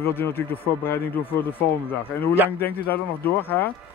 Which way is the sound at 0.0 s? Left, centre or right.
Left.